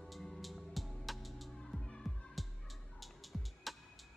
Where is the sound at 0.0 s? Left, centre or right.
Centre.